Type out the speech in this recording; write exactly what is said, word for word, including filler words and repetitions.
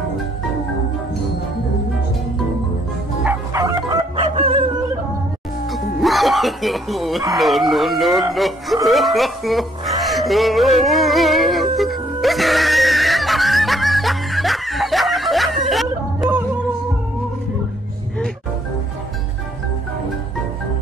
No, no, no, no.